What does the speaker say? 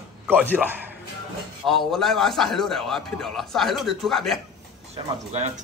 高级了。哦，我来一碗三十六的，我还拼掉了三十六的猪肝面。先把猪肝要。